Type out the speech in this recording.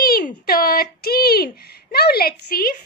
13. Now let's see.